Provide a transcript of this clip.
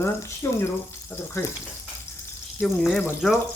식용유로 하도록 하겠습니다. 식용유에 먼저